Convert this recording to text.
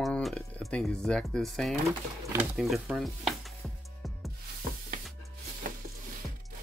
I think exactly the same, nothing different.